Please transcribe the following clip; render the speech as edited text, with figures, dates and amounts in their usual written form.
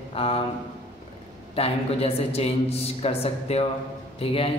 Time को जैसे change कर सकते हो, ठीक है।